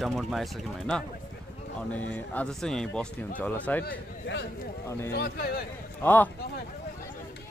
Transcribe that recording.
बिटामोडमा आइसक्यौँ होइन। अनि आज चाहिँ यहीँ बस्ने हुन्छ होला सायद। अनि।